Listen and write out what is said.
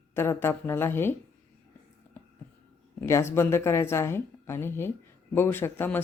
तर आता आपल्याला हे गॅस बंद करायचा आहे आणि हे बघू शकता. मस्त.